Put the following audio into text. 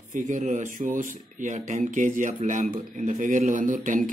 Figure shows a 10 kg of lamp. இந்த ஃபிகரில் வந்து ஒரு 10.